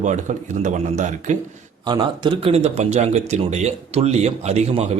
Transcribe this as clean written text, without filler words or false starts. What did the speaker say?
வேறுபாடுகள் இருந்த வண்ணம் தான் இருக்குது. ஆனால் திருக்கணித பஞ்சாங்கத்தினுடைய துல்லியம் அதிகமாகவே.